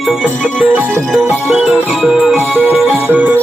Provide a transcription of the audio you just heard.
(no speech)